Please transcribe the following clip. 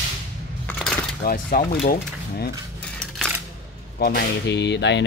Rồi 64. Đấy. Con này thì đây.